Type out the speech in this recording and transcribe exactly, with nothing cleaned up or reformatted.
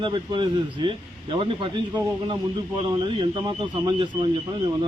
పెట్టుకునేసేసి ఎవరిని పట్టించుకోకుండా ముందుకు పోవడం అనేది ఎంత మాత్రం సమంజసం అని చెప్పని మేము.